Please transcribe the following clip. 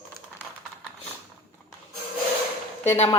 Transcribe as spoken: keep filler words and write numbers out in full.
તેના.